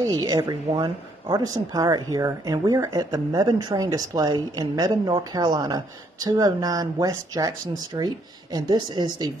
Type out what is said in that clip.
Hey everyone, Artisan Pirate here, and we are at the Mebane Train Display in Mebane, North Carolina, 209 West Jackson Street, and this is the